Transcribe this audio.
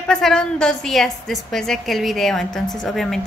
Pasaron 2 días después de aquel video, entonces obviamente